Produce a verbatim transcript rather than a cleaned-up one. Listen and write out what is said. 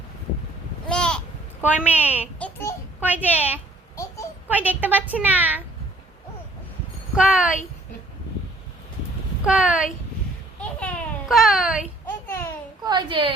কই মেয়ে? কই যে? কই দেখতে পাচ্ছি না। কই কই কই কই যে?